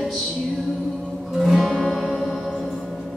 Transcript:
You go.